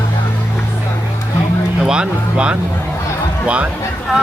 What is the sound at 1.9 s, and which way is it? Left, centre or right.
Speech, centre.